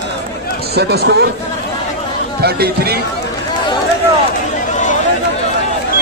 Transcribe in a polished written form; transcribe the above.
Set score 33।